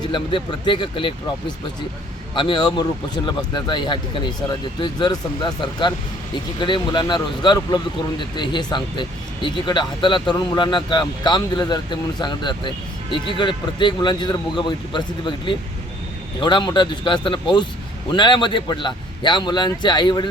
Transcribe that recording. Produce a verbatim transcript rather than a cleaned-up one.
जिल्ह्यामध्ये प्रत्येक कलेक्टर ऑफिसपाशी आम्ही अमरण उपोषणाला बसण्याचा ह्या ठिकाणी इशारा देतोय. जर समजा सरकार एकीकडे मुलांना रोजगार उपलब्ध करून देते हे सांगते, एकीकडे हाताला तरुण मुलांना काम काम दिलं जाते म्हणून सांगितलं जाते, एकीकडे प्रत्येक मुलांची जर मुगं बघितली, परिस्थिती बघितली, एवढा मोठा दुष्काळ असताना पाऊस उन्हाळ्यामध्ये पडला, या मुलांचे आईवडील.